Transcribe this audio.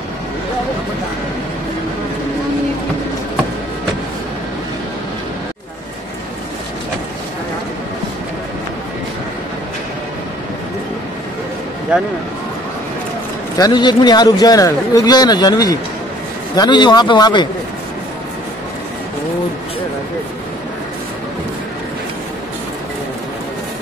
जानवी जी एक मिनट यहाँ रुक जाए ना, रुक जाए ना जानवी जी, जानवी जी वहाँ पे, वहाँ पे।